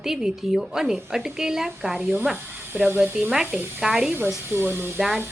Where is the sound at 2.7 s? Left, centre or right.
Right.